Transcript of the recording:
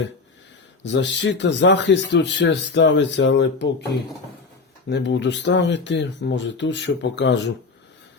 Защита, захист тут ще ставиться, але поки не буду ставити. Може, тут що покажу.